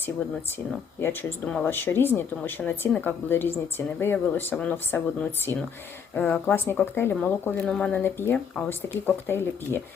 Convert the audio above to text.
В одну ціну. Я щось думала, що різні, тому що на цінниках були різні ціни. Виявилося, воно все в одну ціну. Класні коктейлі, молоко він у мене не п'є, а ось такі коктейлі п'є.